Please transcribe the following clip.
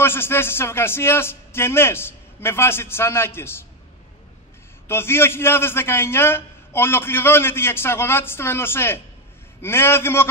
Θέσεις εργασίας κενές με βάση τις ανάγκες. Το 2019 ολοκληρώνεται η εξαγορά της Τραινοσέ. Νέα Δημοκρατία.